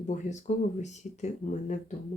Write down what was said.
Обов'язково висіти у мене вдома.